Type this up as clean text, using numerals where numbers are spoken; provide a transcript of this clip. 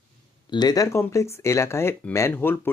Leather complex এলাকায় manhole.